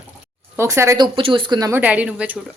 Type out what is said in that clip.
ఒకసారి అయితే ఉప్పు చూసుకుందాము. డాడీ నువ్వే చూడు.